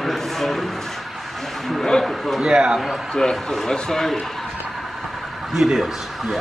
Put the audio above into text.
Yeah. The west side? It is, yeah.